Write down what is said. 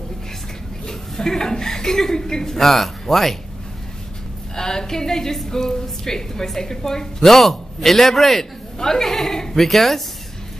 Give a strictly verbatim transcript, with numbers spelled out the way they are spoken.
Because Ah, why? Uh, can I just go straight to my second point? No, elaborate. Okay. Because?